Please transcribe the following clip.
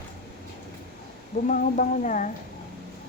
Bumango-bango na.